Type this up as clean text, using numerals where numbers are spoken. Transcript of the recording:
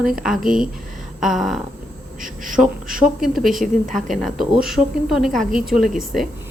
অনেক আগেই শোক শোক কিন্তু বেশি দিন থাকে না, তো ওর শোক কিন্তু অনেক আগেই চলে গেছে।